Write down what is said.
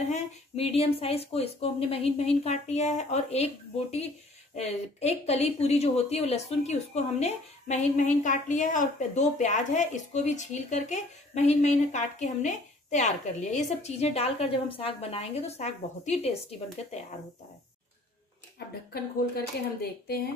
है medium size को, इसको हमने महीन महीन काट लिया है। और एक बोटी, एक कली पूरी जो होती है वो लहसुन की, उसको हमने महीन महीन काट लिया है। और 2 प्याज है, इसको भी छील करके महीन महीन काट के हमने तैयार कर लिया। ये सब चीज़ें डालकर जब हम साग बनाएंगे तो साग बहुत ही टेस्टी बनकर तैयार होता है। अब ढक्कन खोल करके हम देखते हैं।